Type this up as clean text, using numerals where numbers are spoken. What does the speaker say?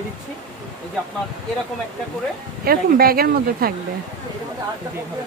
দিচ্ছি। এই যে আপনার এরকম একটা করে এরকম ব্যাগের মধ্যে থাকবে।